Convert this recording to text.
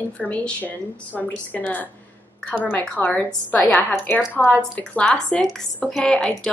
Information, so I'm just gonna cover my cards. But yeah, I have AirPods, the classics, okay? I